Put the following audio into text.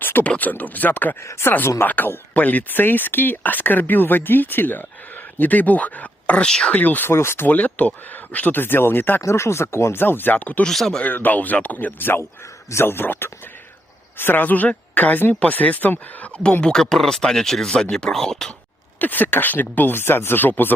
100% взятка, сразу на кол. Полицейский оскорбил водителя. Не дай бог, расчехлил свое стволетто, что-то сделал не так, нарушил закон, взял взятку, то же самое, дал взятку, нет, взял, взял в рот. Сразу же казнь посредством бамбука прорастания через задний проход. ТЦКшник был взят за жопу за.